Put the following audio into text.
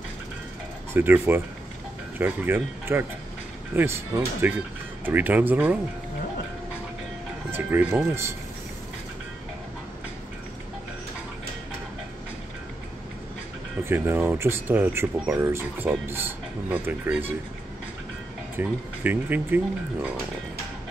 C'est deux fois. Jack again. Jack. Nice. I'll take it three times in a row. That's a great bonus. Okay, now just triple bars or clubs. Nothing crazy. King, king, king, king. Oh.